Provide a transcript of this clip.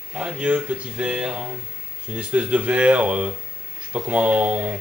Adieu, petit ver. C'est une espèce de ver, je sais pas comment.